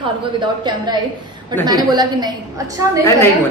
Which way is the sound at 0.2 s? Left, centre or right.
Centre.